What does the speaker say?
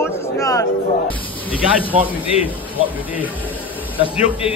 Ist nass. Egal, trocknet eh. Trocknet eh. Das juckt eh.